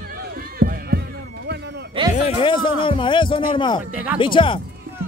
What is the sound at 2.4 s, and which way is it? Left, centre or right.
Speech, left.